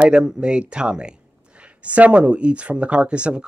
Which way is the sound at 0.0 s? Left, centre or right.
Centre.